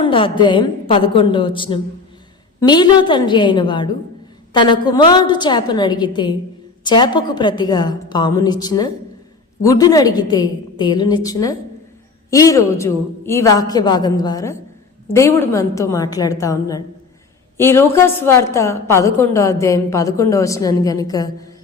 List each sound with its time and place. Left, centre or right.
0.0 s a woman's voice: centre